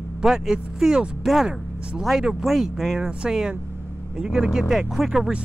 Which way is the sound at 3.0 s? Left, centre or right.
Centre.